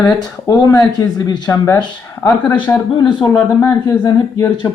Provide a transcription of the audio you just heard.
Evet, O merkezli bir çember. Arkadaşlar böyle sorularda merkezden hep yarıçapı